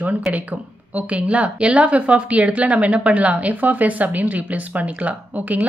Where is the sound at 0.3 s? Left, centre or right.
Right.